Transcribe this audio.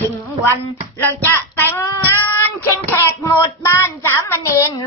ถึงวันเราจะแต่งงานเชิญแขกหมดบ้านสามเณร